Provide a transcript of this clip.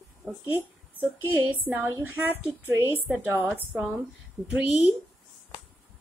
Okay, so kids, now you have to trace the dots from green.